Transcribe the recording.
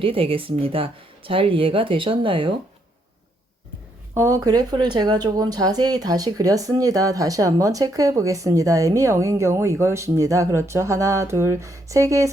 되겠습니다. 잘 이해가 되셨나요? 그래프를 제가 조금 자세히 다시 그렸습니다. 다시 한번 체크해 보겠습니다. M이 0인 경우 이것입니다. 그렇죠. 하나, 둘, 세 개의.